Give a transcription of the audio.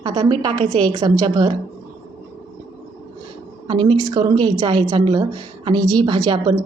आता मीठ टाकायचं आहे 1 चमचा भर आणि मिक्स करून घ्यायचं आहे चांगलं. आणि जी भाजी आपण